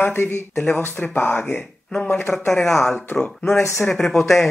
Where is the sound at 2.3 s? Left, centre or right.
Centre.